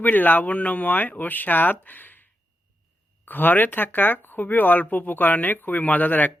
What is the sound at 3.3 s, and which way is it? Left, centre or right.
Speech, left.